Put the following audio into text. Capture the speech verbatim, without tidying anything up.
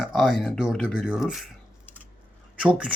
Aynı dörde bölüyoruz. Çok küçük.